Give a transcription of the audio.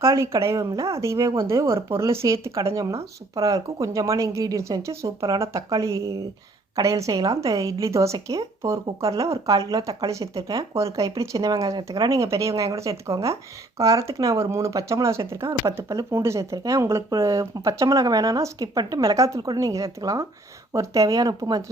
தக்காளி கடைவோம்ல, அதையவே வந்து ஒரு பொருளை சேர்த்து கடைஞ்சோம்னா சூப்பராக இருக்கும். கொஞ்சமான இன்க்ரீடியன்ஸ் வச்சு சூப்பரான தக்காளி கடையல் செய்யலாம். இந்த இட்லி தோசைக்கு இப்போ ஒரு குக்கரில் ஒரு 1/4 கிலோ தக்காளி சேர்த்துருக்கேன். ஒரு கைப்பிடி சின்ன வெங்காயம் சேர்த்துக்கிறேன். நீங்கள் பெரிய வெங்காயம் கூட சேர்த்துக்கோங்க. காரத்துக்கு நான் ஒரு 3 பச்சை மிளகா சேர்த்துருக்கேன். ஒரு 10 பல்லு பூண்டு சேர்த்துருக்கேன். உங்களுக்கு பச்சை மிளகா வேணான்னா ஸ்கிப் பண்ணிட்டு மிளகாத்தூள் கூட நீங்கள் சேர்த்துக்கலாம். ஒரு தேவையான உப்பு மஞ்சள்.